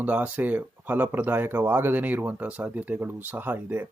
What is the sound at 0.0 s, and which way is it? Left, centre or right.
Speech, right.